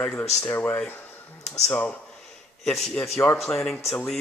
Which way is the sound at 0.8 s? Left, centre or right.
Left.